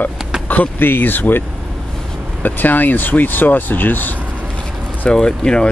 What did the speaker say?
Cook these with Italian sweet sausages. So it, you know,